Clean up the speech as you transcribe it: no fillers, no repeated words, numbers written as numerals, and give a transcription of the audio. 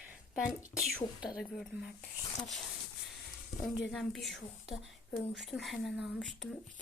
Ben iki şokta da gördüm arkadaşlar. Önceden bir şokta görmüştüm. Hemen almıştım.